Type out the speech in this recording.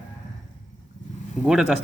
गोडच असते.